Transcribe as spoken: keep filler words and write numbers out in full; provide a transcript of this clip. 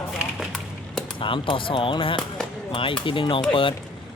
สามต่อสองนะฮะ มาอีกทีหนึ่งนองเปิด